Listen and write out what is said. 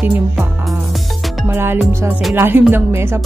Yung paa. Malalim siya sa ilalim ng mesa.